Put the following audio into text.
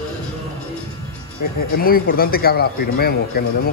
Es muy importante que afirmemos, que nos demos